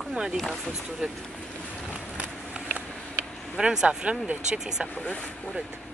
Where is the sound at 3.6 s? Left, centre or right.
Centre.